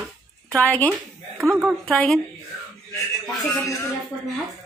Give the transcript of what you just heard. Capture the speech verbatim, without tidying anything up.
Try again. Come on, come on, try again. ऐसे करने के लिए आपको अपना हाथ।